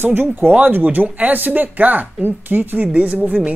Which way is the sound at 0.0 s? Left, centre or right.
Right.